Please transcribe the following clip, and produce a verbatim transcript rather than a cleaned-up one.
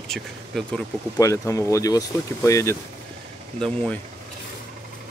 Который покупали там во Владивостоке, поедет домой.